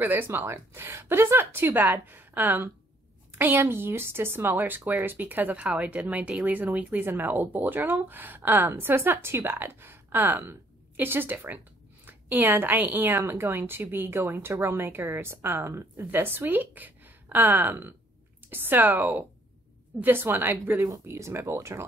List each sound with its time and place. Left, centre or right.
0.0 s speech: right
21.0 s speech: right